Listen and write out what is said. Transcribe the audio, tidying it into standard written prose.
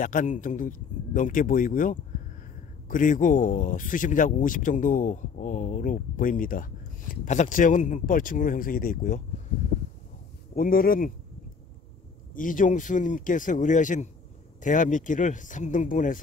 약간 정도 넘게 보이고요. 그리고 수심은 약 50 정도로 보입니다. 바닥 지형은 뻘층으로 형성이 되어 있고요. 오늘은 이종수님께서 의뢰하신 대하 미끼를 3등분해서.